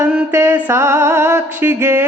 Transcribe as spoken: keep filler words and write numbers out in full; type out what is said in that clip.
ಅಂತೆ ಸಾಕ್ಷಿಗೆ.